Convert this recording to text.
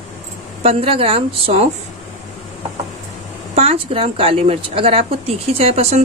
15 ग्राम सौंफ, 5 ग्राम काली मिर्च। अगर आपको तीखी चाय पसंद।